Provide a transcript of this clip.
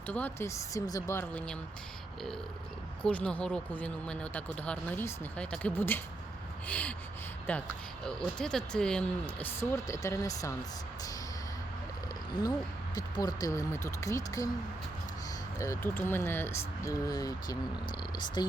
З цим забарвленням. Кожного року він у мене отак от гарно ріс, нехай так і буде. Так, от этот сорт, это Ренесанс. Ну, підпортили ми тут квітки. Тут у мене стоїть.